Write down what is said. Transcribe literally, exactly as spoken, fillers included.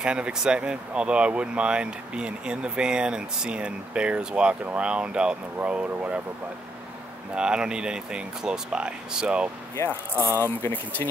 Kind of excitement, although I wouldn't mind being in the van and seeing bears walking around out in the road or whatever, but no, I don't need anything close by. So yeah, I'm gonna continue.